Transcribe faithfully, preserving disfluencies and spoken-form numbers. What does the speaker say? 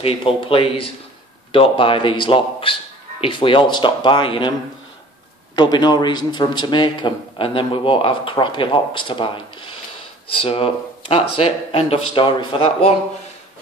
People, please don't buy these locks. If we all stop buying them, there'll be no reason for them to make them, and then we won't have crappy locks to buy. So that's it, end of story for that one.